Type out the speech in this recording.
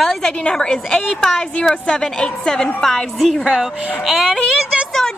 Riley's ID number is A5078750, and he is just so